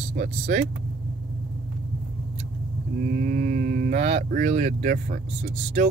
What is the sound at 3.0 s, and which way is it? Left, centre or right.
Speech, right.